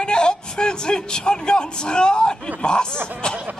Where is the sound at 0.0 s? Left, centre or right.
Left.